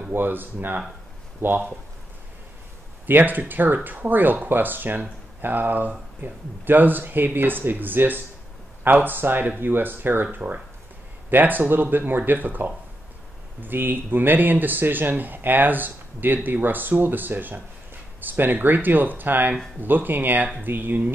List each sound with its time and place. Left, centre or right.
0.1 s speech: right
3.1 s speech: right
10.2 s speech: right